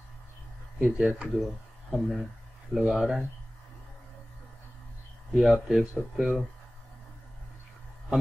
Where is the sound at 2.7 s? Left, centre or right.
Left.